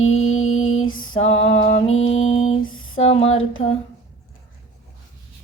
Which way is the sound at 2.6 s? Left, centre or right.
Left.